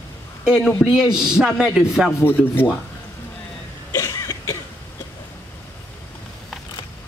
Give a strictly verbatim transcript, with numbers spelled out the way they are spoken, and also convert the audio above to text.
Et n'oubliez jamais de faire vos devoirs.